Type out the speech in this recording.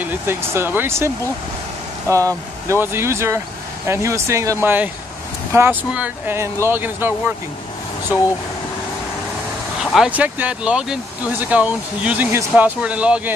It's very simple. There was a user and he was saying that my password and login is not working. So I checked that, logged into his account using his password and login.